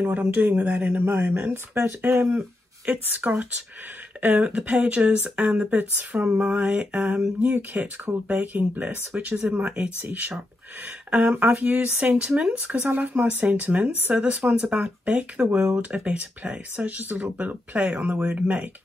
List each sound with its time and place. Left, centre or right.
0.0 s speech: right
2.3 s speech: right
7.3 s speech: right
11.1 s speech: right
12.9 s speech: right